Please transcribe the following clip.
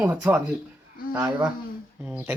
หัดซ่อนอีกตายวะ แต่